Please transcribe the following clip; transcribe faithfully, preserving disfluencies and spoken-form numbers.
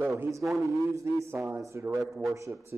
So he's going to use these signs to direct worship to